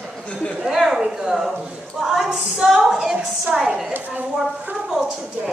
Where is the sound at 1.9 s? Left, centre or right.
Centre.